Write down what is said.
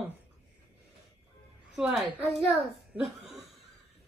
شو هاي؟ اللوز.